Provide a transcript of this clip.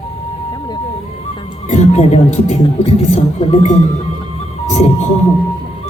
ข้าพระดอนคิดถึงพวกท่านทั้งสองคนเหลือเกิน เสด็จพ่อ